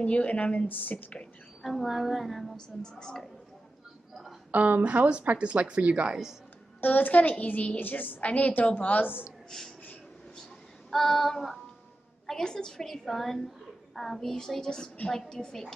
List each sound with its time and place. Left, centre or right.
0.0 s speech: left
0.7 s a woman's voice: left
1.6 s a woman's voice: centre
2.5 s a child's voice: centre
4.1 s a sound: centre
4.5 s a woman's voice: right
6.8 s a woman's voice: left
9.5 s speech: centre
10.9 s a woman's voice: centre